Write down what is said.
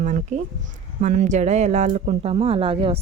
మనకి. మనం జడ ఎలా అల్లుకుంటామో అలాగే వస్తుంది.